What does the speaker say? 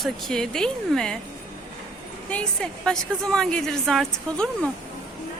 Ki değil mi? Neyse, başka zaman geliriz artık, olur mu?